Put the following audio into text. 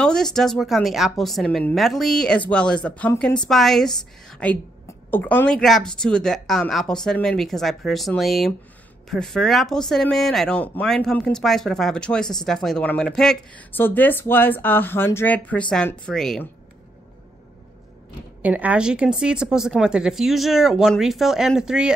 This does work on the apple cinnamon medley as well as the pumpkin spice. I only grabbed two of the apple cinnamon because I personally prefer apple cinnamon. I don't mind pumpkin spice, but if I have a choice, this is definitely the one I'm going to pick. So this was 100% free. And as you can see, it's supposed to come with a diffuser, one refill, and three